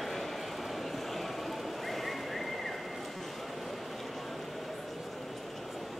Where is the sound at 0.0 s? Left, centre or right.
Centre.